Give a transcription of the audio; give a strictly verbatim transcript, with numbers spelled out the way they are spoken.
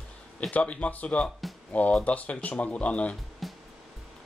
Ich glaube, ich mache sogar... Oh, das fängt schon mal gut an, ey.